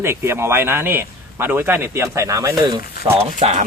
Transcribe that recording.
เด็กเตรียมเอาไว้นะนี่ มาดูใกล้ๆเนี่ยเตรียมใส่น้ำไว้1 2 3